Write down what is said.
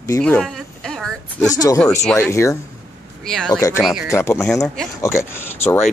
Be real. It hurts. It still hurts right here? Yeah. Okay, like right can I put my hand there? Yeah. Okay, so right